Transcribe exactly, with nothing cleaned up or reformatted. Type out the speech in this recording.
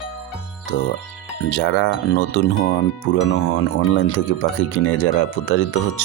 তো যারা নতুন হন, পুরানো হন, অনলাইন থেকে পাখি কিনে যারা প্রতারিত হচ্ছে।